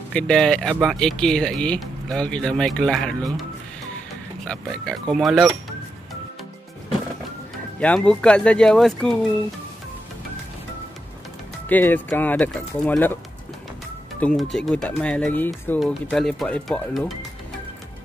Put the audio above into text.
Kedai Abang AK lagi. Lalu kita main kelas dulu. Sampai kat Koma Laut. Yang buka saja bosku. Okey, sekarang ada kat Koma Laut. Tunggu cikgu tak main lagi. So kita lepak-lepak dulu.